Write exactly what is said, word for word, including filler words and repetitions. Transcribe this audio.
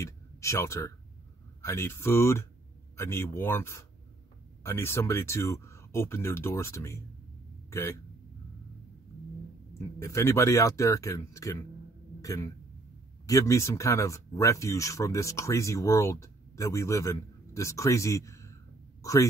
Shelter. I need food. I need warmth. I need somebody to open their doors to me. Okay? If anybody out there can, can, can give me some kind of refuge from this crazy world that we live in, this crazy, crazy